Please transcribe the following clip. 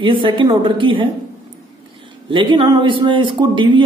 ये second order की है, लेकिन हम अब इसमें इसको dv।